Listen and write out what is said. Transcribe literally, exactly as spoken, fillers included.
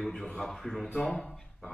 Durera plus longtemps.